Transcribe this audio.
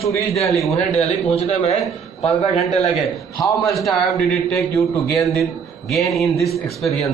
To reach Delhi, उन्हें दिल्ली पहुंचने में 15 घंटे लगे। How much time did it take you to gain in this experience?